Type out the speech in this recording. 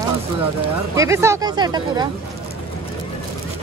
700 ज़्यादा यार। ये भी 100 का सेट है पूरा।